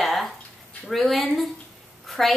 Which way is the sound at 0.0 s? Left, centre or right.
Centre.